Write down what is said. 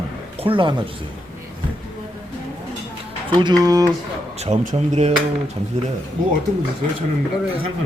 콜라 하나 주세요. 소주 점점 드려요. 점점 드려요. 뭐 어떤 거 드세요? 저는 상관.